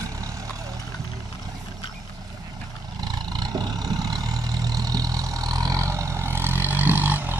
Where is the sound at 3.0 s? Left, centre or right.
Right.